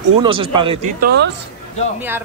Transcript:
Unos espaguetitos.